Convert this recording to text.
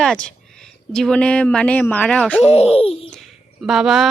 গাছ জীবনে মানে মারা অসম্ভব। বাবা।